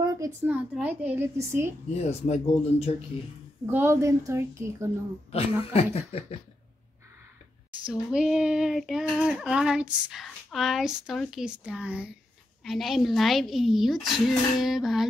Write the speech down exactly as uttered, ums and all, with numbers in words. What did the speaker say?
Work, it's not, right? Eh, let you see. Yes, my golden turkey. Golden turkey kuno. So where the arts, arts turkey is done. And I'm live in YouTube.